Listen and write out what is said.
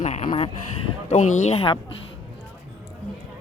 นามา ตรงนี้นะครับ